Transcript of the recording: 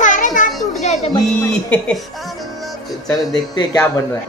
सारे दांत टूट गए थे बचपन में। चलो देखते हैं क्या बन रहा है।